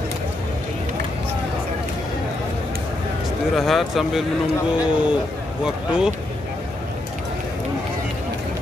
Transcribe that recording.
Istirahat sambil menunggu waktu.